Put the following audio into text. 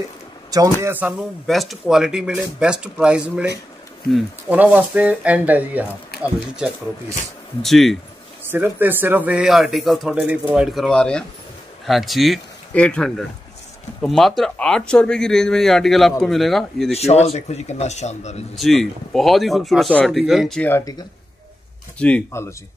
ਚਾਹੁੰਦੇ ਆ ਸਾਨੂੰ ਬੈਸਟ ਕੁਆਲਿਟੀ ਮਿਲੇ, ਬੈਸਟ ਪ੍ਰਾਈਸ ਮਿਲੇ, ਉਹਨਾਂ ਵਾਸਤੇ ਐਂਡ ਹੈ ਜੀ ਆਹ। ਆ ਲਓ ਜੀ, ਚੈੱਕ ਕਰੋ ਪੀਸ। जी। ਸਿਰਫ ਤੇ ਸਿਰਫ ਇਹ ਆਰਟੀਕਲ ਤੁਹਾਡੇ ਲਈ ਪ੍ਰੋਵਾਈਡ ਕਰਵਾ ਰਹੇ ਹਾਂ। हाँ जी। 800। तो मात्र 800 रुपए की रेंज में ये आर्टिकल आपको मिलेगा। ये देखिए। ਸ਼ਾਲ ਦੇਖੋ ਜੀ, ਕਿੰਨਾ ਸ਼ਾਨਦਾਰ ਹੈ ਜੀ। जी, बहुत ही खूबसूरत सा आर्टिकल। 800 ਦੀ ਰੇਂਜ 'ਚ ਆਰਟੀਕਲ। जी। ਆ ਲਓ ਜੀ।